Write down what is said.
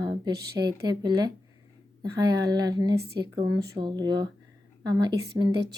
Bir şeyde bile hayalleriniz yıkılmış oluyor. Ama isminde.